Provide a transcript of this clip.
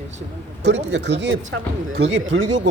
그렇게 이제 그게 불교.